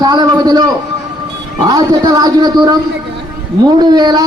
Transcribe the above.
కాల వ్యవధిలో ఆ జత లాగిన దూరం 3000.